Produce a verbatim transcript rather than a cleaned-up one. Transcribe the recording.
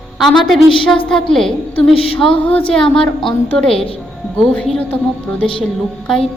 আমাতে বিশ্বাস থাকলে তুমি সহজে আমার অন্তরের গভীরতম প্রদেশে লুক্কায়িত।